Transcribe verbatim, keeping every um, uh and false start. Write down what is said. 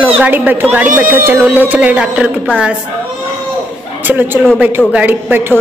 चलो गाड़ी बैठो, गाड़ी बैठो, चलो ले चले डॉक्टर के पास। चलो चलो बैठो गाड़ी बैठो।